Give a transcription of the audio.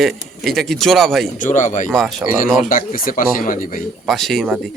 এটা কি জোড়া ভাই? জোড়া ভাই। মাশাআল্লাহ, এই যে নর ডাকতেছে, পাশে মাদি ভাই। পাশেই মাদি।